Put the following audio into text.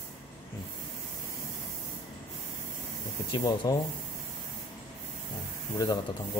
이렇게 찝어서 물에다가 다 담궈.